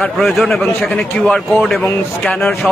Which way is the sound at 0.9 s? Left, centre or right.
Centre.